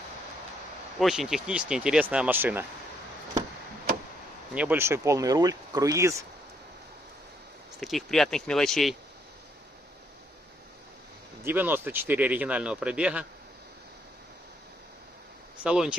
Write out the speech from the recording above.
Очень технически интересная машина. Небольшой полный руль, круиз. С таких приятных мелочей. 94 оригинального пробега. Салончик.